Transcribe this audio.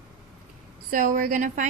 So we're going to find